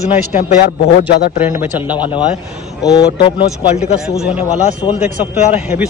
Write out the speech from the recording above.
ना इस टाइम पे यार बहुत ज़्यादा ट्रेंड में चलने वाला है और top notch quality का शूज़ होने वाला है। सोल देख सकते हो यार, हैवी।